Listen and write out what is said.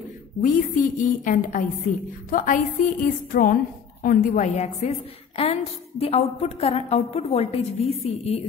VCE and IC. So IC is drawn on the y-axis and the output voltage VCE